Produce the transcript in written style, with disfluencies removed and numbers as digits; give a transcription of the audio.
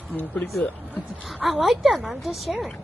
Pretty good. I like them. I'm just sharing.